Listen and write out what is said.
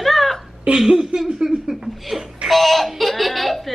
Up.